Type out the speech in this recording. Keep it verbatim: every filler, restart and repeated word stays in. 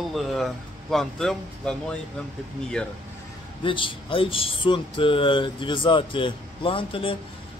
Îl plantăm la noi în pepinieră. Deci aici sunt divizate plantele.